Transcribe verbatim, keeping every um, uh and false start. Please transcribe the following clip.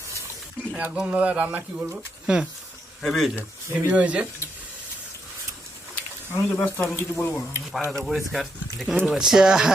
একদম দাদা, রান্না কি বলবো, হুম হেভি হয়েছে। হেভি হয়েছে। আমি তো ব্যস্ত, আমি কিছু বলবো না। পাতাটা পরিষ্কার দেখতে পাচ্ছি। আচ্ছা।